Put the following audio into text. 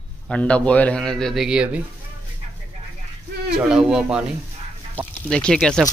अंडा बॉयल होने दे देगी अभी, चढ़ा हुआ पानी। देखिए कैसे।